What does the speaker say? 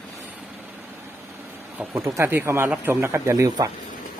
ขอบคุณทุกท่านที่เข้ามารับชมนะครับ อย่าลืมฝาก